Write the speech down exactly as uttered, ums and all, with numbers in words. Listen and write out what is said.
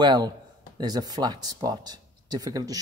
Well, there's a flat spot. Difficult to